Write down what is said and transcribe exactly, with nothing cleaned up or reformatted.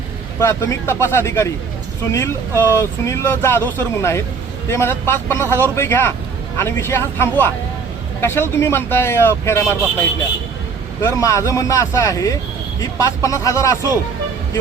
प्राथमिक तपास अधिकारी सुनील अ, सुनील जाधव सर म्हणून आहेत, ते म्हणतात पाच पन्नास हजार रुपये घ्या आणि विषय हा थांबवा. कशाला तुम्ही म्हणताय अ, फेऱ्या मारत बसला इथल्या? तर माझं म्हणणं असं आहे की पाच पन्नास हजार असो.